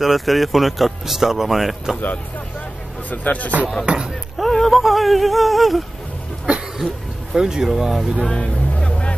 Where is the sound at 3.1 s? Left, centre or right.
Left.